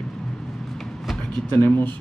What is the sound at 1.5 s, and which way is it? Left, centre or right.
Speech, left.